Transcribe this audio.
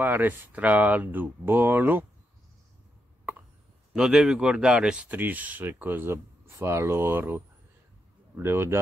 Fare strada, buono. Non devi guardare strisce cosa fa loro. Devo dare.